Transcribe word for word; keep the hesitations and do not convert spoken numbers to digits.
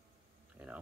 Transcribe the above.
You know?